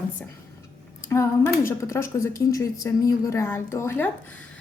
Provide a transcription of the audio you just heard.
У мене вже потрошку закінчується мій L'Oreal догляд.